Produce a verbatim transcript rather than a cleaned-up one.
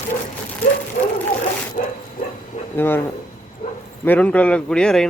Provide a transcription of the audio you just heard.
இது பாருங்க, மெரூன் கலரில் இருக்கக்கூடிய ரெயின்.